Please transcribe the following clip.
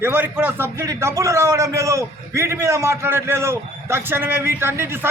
ఎవరికి కూడా సబ్సిడీ డబ్బులు రావడం లేదు. వీటి మీద మాట్లాడట్లేదు. తక్షణమే వీటన్నిటి.